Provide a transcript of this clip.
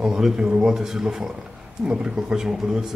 Алгоритмів роботи світлофора. Ну, наприклад, хочемо подивитися.